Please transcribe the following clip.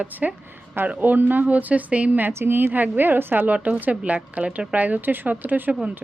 আছে। আর ওড়না হচ্ছে সেম ম্যাচিংয়েই থাকবে, আর সালোয়ারটা হচ্ছে ব্ল্যাক কালার। এটার প্রাইস হচ্ছে 1750।